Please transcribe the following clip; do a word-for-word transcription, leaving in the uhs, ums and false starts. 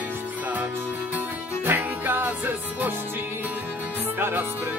Wstać. Pęka ze złości stara sprężyna.